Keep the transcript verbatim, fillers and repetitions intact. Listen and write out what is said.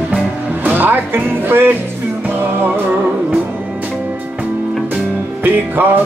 I can face tomorrow because.